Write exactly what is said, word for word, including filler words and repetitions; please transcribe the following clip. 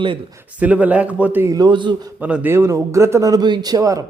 లేదు. సిలువ లేకపోతే ఈరోజు మనం దేవుని ఉగ్రతను అనుభవించేవారం.